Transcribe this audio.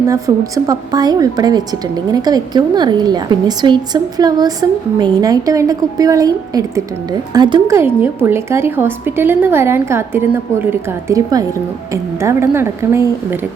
ഫ്രൂട്ട്സും പപ്പായ ഉൾപ്പെടെ വെച്ചിട്ടുണ്ട്. ഇങ്ങനെയൊക്കെ വെക്കുമെന്ന് അറിയില്ല. പിന്നെ സ്വീറ്റ്സും ഫ്ലവേഴ്സും മെയിനായിട്ട് വേണ്ട കുപ്പിവളയും എടുത്തിട്ടുണ്ട്. അതും കഴിഞ്ഞ് പുള്ളിക്കാരി ഹോസ്പിറ്റലിൽ നിന്ന് വരാൻ കാത്തിരുന്ന പോലൊരു കാത്തിരിപ്പായിരുന്നു. എന്താ അവിടെ നടക്കണേ, ഇവരൊക്കെ